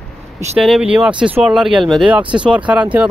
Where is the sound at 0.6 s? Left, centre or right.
Centre.